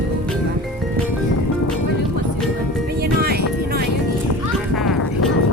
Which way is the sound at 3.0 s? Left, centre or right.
Right.